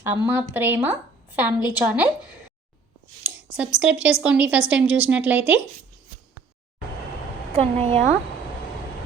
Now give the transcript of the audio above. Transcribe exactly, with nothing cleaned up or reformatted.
అమ్మ ప్రేమ family channel. Subscribe చేసుకోండి first time చూసినట్లయితే. కన్నయ్య.